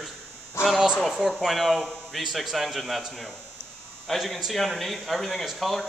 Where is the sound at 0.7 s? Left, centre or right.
Centre.